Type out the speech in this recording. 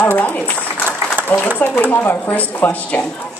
All right. Well, it looks like we have our first question.